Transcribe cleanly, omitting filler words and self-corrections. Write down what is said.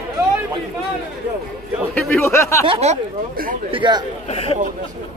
He got.